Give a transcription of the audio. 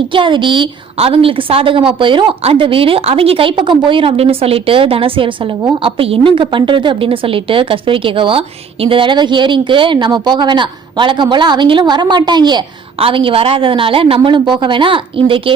நிக்காதடி, அவங்களுக்கு சாதகமா போயிரும், அந்த வீடு அவங்க கைப்பக்கம் போயிரும் அப்படின்னு சொல்லிட்டு தனசேகர் சொல்லவும், அப்ப என்னங்க பண்றது அப்படின்னு சொல்லிட்டு கஸ்தூரி கேட்கவும், இந்த தடவை ஹியரிங்க்கு நம்ம போக வேணாம், வழக்கம் போல அவங்களும் வரமாட்டாங்க, அவங்க வராததுனால நம்மளும் போக வேணாம், இந்த